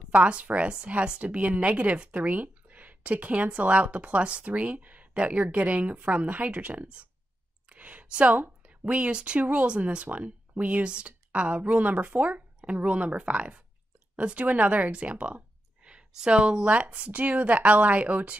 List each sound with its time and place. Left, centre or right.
0.1 s a woman's voice: centre